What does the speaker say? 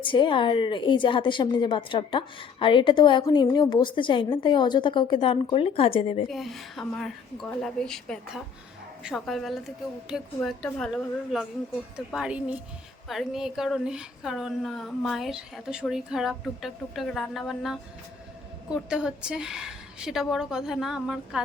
আর এই যে হাতের সামনে যে বাথটাবটা, আর এটা তো এখন এমনিও বসতে চাই না, তাই অযথা কাউকে দান করলে কাজে দেবে। আমার গলা বেশ ব্যথা, সকালবেলা থেকে উঠে খুব একটা ভালোভাবে ভ্লগিং করতে পারিনি এই কারণে, কারণ মায়ের এত শরীর খারাপ, টুকটাক টুকটাক রান্না বান্না করতে হচ্ছে, সেটা বড় কথা না, আমার কাজ।